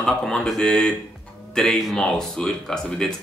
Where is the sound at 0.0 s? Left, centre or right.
Centre.